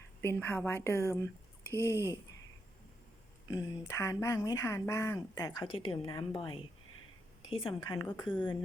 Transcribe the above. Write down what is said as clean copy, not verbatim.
เป็นภาวะเดิมที่ ทานบ้างไม่ทานบ้าง แต่เขาจะดื่มน้ำบ่อย ที่สำคัญก็คือ